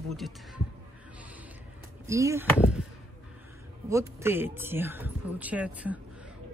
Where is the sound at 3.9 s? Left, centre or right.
Centre.